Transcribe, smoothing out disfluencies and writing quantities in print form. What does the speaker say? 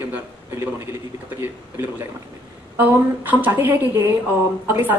अंदर अवेलेबल होने के लिए कि कब तक ये अवेलेबल हो जाएगा मार्केट में? हम चाहते हैं कि ये अगले साल।